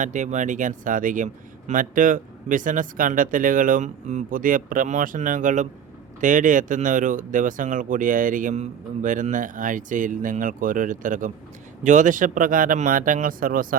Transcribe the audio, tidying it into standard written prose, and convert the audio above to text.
മാറ്റി മേടിക്കാൻ സാധിക്കും. മറ്റ് ബിസിനസ് കണ്ടെത്തലുകളും പുതിയ പ്രമോഷനുകളും തേടിയെത്തുന്ന ഒരു ദിവസങ്ങൾ കൂടിയായിരിക്കും വരുന്ന ആഴ്ചയിൽ നിങ്ങൾക്ക് ഓരോരുത്തർക്കും. ജ്യോതിഷപ്രകാരം മാറ്റങ്ങൾ.